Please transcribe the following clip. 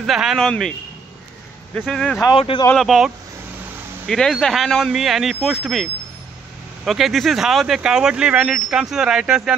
The hand on me. This is how it is all about. He raised the hand on me and he pushed me. Okay, this is how they cowardly when it comes to the writers. They are.